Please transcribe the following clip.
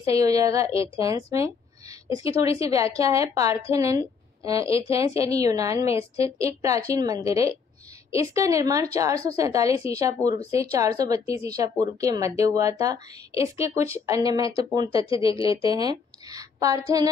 सही हो जाएगा एथेंस में। इसकी थोड़ी सी व्याख्या है। पार्थेनन एथेंस यानी यूनान में स्थित एक प्राचीन मंदिर है। इसका निर्माण 447 ईसा पूर्व से 432 ईसा पूर्व के मध्य हुआ था। इसके कुछ अन्य महत्वपूर्ण तथ्य देख लेते हैं।